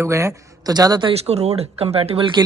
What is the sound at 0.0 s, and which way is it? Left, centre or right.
Speech, right.